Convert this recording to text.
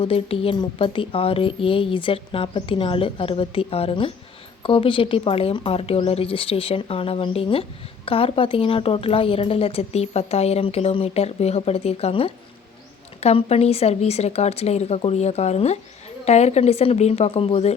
TN 36 AZ 4466ங்க. Gobichettipalayam ஆர்டிஓவில் registration ஆன வண்டிங்க. Car பார்த்தீங்கன்னா டோட்டலாக 2,10,000 கிலோமீட்டர் உபயோகப்படுத்தியிருக்காங்க. கம்பெனி சர்வீஸ் ரெக்கார்ட்ஸில் இருக்கக்கூடிய காருங்க. டயர் கண்டிஷன் அப்படின்னு பார்க்கும்போது